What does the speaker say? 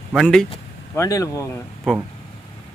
வண்டி? வண்டியில் போகுங்க. போகும்.